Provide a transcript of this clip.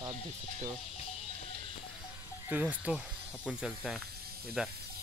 आप देख सकते हो। तो दोस्तों अपन चलते हैं इधर।